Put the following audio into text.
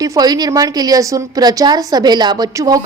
फळी निर्माण केली असून प्रचार सभेला बच्चूभाऊ.